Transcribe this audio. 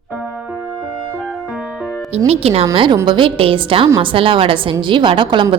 இன்றைக்கி நாம் ரொம்பவே டேஸ்ட்டாக மசாலா வடை செஞ்சு வடை குழம்பு.